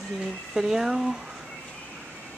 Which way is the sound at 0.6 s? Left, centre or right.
Centre.